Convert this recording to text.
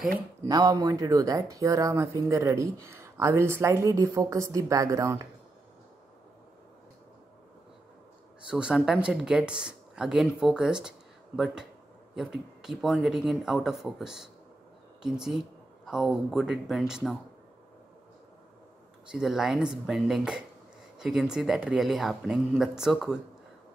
Okay, now I'm going to do that. Here are my finger ready. I will slightly defocus the background. So sometimes it gets again focused, but you have to keep on getting it out of focus. You can see how good it bends now. See, the line is bending. You can see that really happening. That's so cool.